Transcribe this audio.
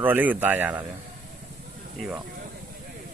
တော်လေးကိုตายရတာဗျာကြည့်ပါ။